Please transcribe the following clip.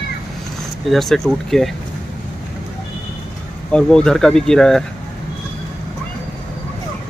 इधर से टूट के, और वो उधर का भी गिरा है।